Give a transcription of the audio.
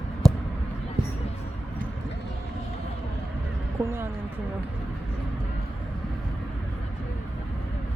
고뇌하는 그녀.